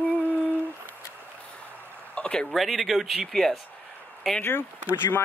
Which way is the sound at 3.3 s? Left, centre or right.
Centre.